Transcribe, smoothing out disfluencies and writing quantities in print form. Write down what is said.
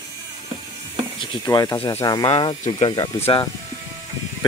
Segi kualitasnya sama juga nggak bisa.